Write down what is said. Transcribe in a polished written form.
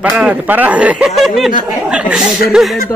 परा, परा।